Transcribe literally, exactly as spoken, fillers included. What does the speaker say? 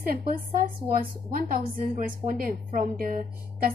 Sample size was one thousand respondents from the.